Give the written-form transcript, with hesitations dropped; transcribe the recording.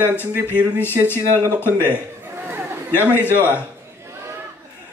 An·chingde Peruni sia china nanggnokkonde. Iamaijoa.